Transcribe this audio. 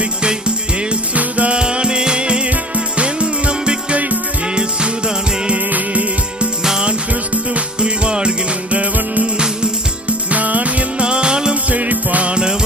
நம்பிக்கை இயேசுதானே, என் நம்பிக்கை இயேசுதானே. நான் கிறிஸ்துவுக்குள் வாழ்கின்றவன், நான் என்னாலும் செழிப்பானவன்.